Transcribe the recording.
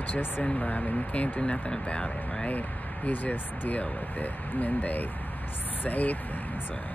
Just in love and you can't do nothing about it, right? You just deal with it when they say things or